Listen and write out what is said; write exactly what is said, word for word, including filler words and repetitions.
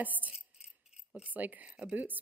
Looks like a boot.